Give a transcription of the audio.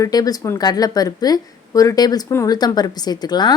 1 table spoon கடலைப்பருப்பு, 1 table spoon உளுத்தம் பருப்பு சேர்த்துக்கலாம்.